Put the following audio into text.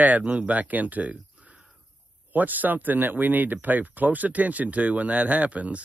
Dad moved back into. What's something that we need to pay close attention to when that happens?